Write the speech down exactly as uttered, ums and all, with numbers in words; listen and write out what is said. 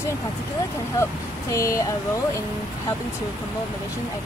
In particular can help play a role in helping to promote Malaysian.